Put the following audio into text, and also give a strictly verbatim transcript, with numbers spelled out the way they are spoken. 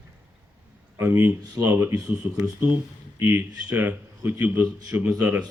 Амінь. Слава Ісусу Христу! І ще хотів би, щоб ми зараз.